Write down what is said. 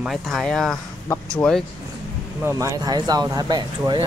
Máy thái bắp chuối, máy thái rau, thái bẹ chuối.